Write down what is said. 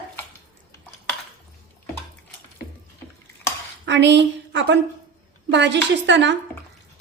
आणि आपण भाजी शिजताना.